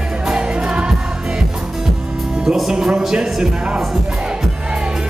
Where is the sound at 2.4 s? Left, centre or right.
Centre.